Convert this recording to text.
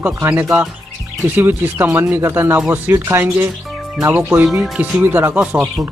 का खाने का किसी भी चीज़ का मन नहीं करता, ना वो स्वीट खाएंगे ना वो कोई भी किसी भी तरह का सॉफ्ट फूड।